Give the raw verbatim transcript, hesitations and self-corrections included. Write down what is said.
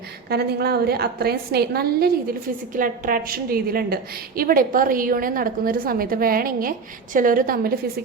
കാരണം നിങ്ങൾ അവർ അത്രയും സ്നേഹ നല്ല രീതിയിൽ ഫിസിക്കൽ അട്രാക്ഷൻ രീതിയിലുണ്ട്. ഇവിടെ ഇപ്പോൾ റീയൂണിയൻ നടക്കുന്ന ഒരു സമയത്ത് വേണമെങ്കിൽ ചിലർ തമ്മിൽ ഫിസിക്കൽ.